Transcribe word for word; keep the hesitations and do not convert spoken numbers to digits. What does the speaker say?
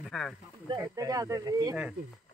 Da da.